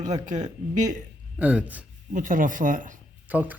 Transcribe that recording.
Buradaki bir Evet. bu tarafa Tak.